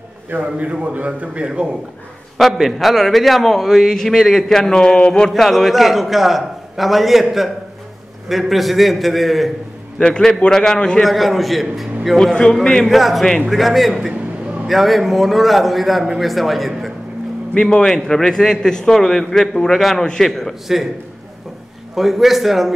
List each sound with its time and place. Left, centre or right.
0.3 s a man's voice: right
2.3 s a man's voice: centre
5.3 s a man's voice: centre
9.9 s a man's voice: centre
11.0 s a man's voice: centre
17.6 s a man's voice: centre
20.6 s a man's voice: centre
21.9 s a man's voice: centre